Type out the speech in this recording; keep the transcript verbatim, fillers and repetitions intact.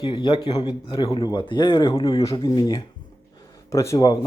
Як його відрегулювати? Я його регулюю, щоб він мені працював.